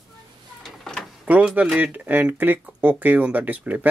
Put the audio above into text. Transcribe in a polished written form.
Close the lid and click OK on the display panel.